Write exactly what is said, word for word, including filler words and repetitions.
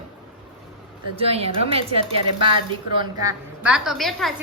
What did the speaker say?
તો જો અહીંયા રમે છે અત્યારે બા દીકરો ને કા બા તો બેઠા છે.